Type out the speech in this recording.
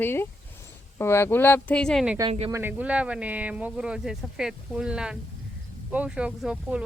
થઈ જાય. હવે આ ગુલાબ થઈ જાય ને, કારણ કે મને ગુલાબ અને મોગરો જે સફેદ ફૂલના બહુ શોખ છે. ફૂલ.